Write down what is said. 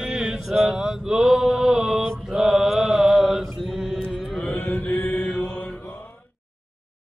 Σας δόξα σοι.